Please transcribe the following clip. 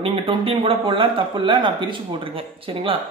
நீங்கள் 20ன்னு கூட போடலாம், தப்பு இல்லை, நான் பிரித்து போட்டிருக்கேன். சரிங்களா?